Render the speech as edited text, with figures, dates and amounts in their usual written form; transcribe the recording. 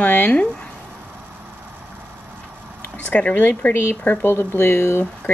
One. It's got a really pretty purple to blue.